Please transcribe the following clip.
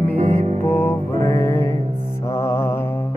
Mi pobreza.